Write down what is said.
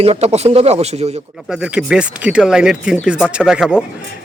নটটা পছন্দ হবে অবশ্যই যোগাযোগ করুন। আপনাদেরকে বেস্ট কিটার লাইনের 3 পিস বাচ্চা দেখাবো।